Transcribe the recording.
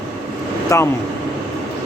Там.